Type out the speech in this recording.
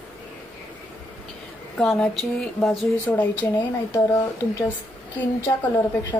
कानाची बाजूही सोडायची नाही, नाहीतर तुमच्या स्किनच्या कलरपेक्षा.